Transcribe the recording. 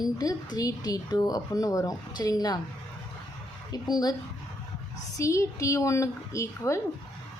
Into 3 t2 அப்படின்னு வரும், சரிங்களா? இப்போ உங்கள் சி டி ஒன்னுக்கு ஈக்குவல்.